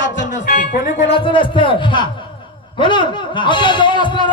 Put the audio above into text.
नसते. कोणी कोणाचं नसतं. हा. म्हणून आपल्या जवळ असणारा.